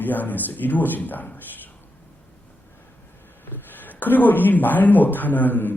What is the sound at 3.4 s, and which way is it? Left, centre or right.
Speech, left.